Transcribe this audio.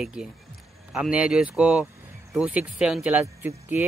देखिए हमने जो इसको 267 चला चुकी है।